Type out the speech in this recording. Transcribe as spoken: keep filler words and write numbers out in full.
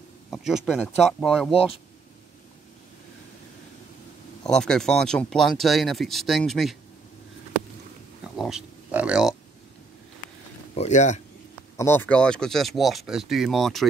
I've just been attacked by a wasp. I'll have to go find some plantain if it stings me. Got lost. There we are. But yeah, I'm off, guys, because this wasp is doing my tree.